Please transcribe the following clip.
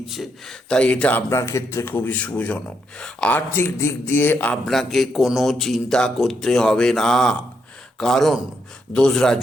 তাই এটা আপনার ক্ষেত্রে খুবই শুভজনক। আর্থিক দিক দিয়ে আপনাকে কোনো চিন্তা করতে হবে না, কারণ 2রা।